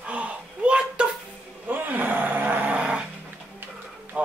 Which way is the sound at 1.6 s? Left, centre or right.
Right.